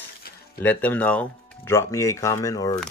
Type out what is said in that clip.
Let them know. Drop me a comment or